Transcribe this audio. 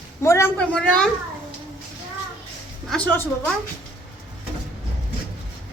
মরিয়ম কই? মরিয়ম, আসো আসো বাবা।